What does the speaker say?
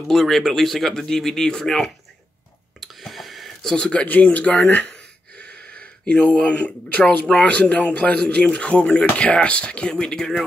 Blu-ray, but at least I got the DVD for now. It's also got James Garner, you know, Charles Bronson, Donald Pleasence, James Coburn, good cast. I can't wait to get around.